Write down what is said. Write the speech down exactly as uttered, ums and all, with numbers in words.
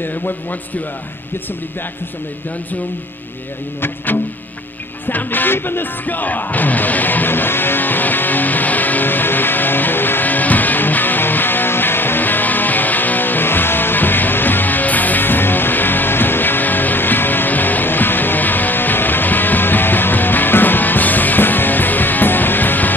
Whoever wants to uh, get somebody back for something they've done to them, yeah, you know what to do. It's time to even the score.